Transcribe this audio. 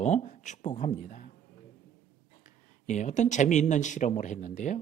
축복합니다. 예, 어떤 재미있는 실험을 했는데요.